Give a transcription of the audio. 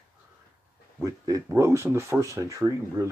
It rose in the first century, really.